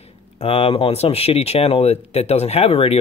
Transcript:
On some shitty channel that doesn't have a radio.